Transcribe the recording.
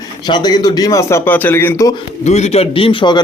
সাথে কিন্তু ডিম আছে, আপনারা চাইলে কিন্তু দুইটা ডিম সহকারে।